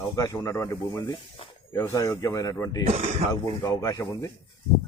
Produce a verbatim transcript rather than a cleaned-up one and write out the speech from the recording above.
అవకాశం ఉన్నటువంటి భూమి ఉంది. వ్యవసాయ యోగ్యమైనటువంటి సాగు భూమికి అవకాశం ఉంది.